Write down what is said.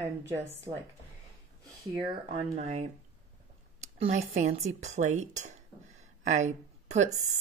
I'm just like here on my fancy plate. I put